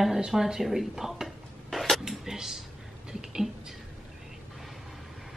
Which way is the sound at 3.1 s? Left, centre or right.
Right.